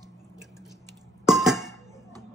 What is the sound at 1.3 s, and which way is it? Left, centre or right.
Music, centre.